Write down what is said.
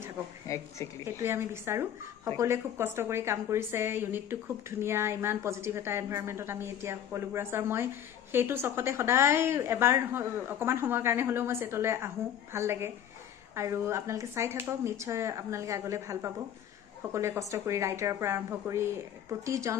থাকক। সেইটোৱে আমি বিচাৰোঁ। সকলোৱে খুব কষ্ট কৰি কাম কৰিছে, ইউনিটটো খুব ধুনীয়া, ইমান পজিটিভ এটা এনভাইৰনমেণ্টত আমি এতিয়া সকলোবোৰ আছোঁ। আৰু মই সেইটো চখতে সদায় এবাৰ অকণমান সময়ৰ কাৰণে হ'লেও মই ছেটলৈ আহোঁ, ভাল লাগে। আৰু আপোনালোকে চাই থাকক, নিশ্চয় আপোনালোকে আগলৈ ভাল পাব। সকলোৱে কষ্ট কৰি, ৰাইটাৰৰ পৰা আৰম্ভ কৰি প্ৰতিজন।